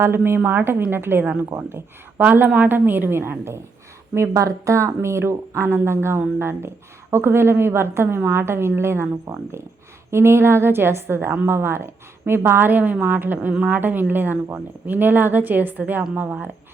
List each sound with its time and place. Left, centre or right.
0.2 s a woman's voice: right